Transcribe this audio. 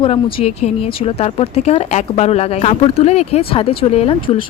ওরা মুচিয়ে খেয়ে নিয়েছিল, তারপর থেকে আর একবারও লাগাই। কাপড় তুলে রেখে ছাদে চলে এলাম চুল।